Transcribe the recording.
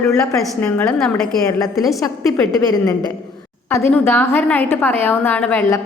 പോലുള്ള പ്രശ്നങ്ങളും നമ്മുടെ കേരളത്തിൽ ശക്തിപ്പെട്ടു വരുന്നുണ്ട്. അതിനുദാഹരണമായിട്ട് പറയാവുന്നതാണ്.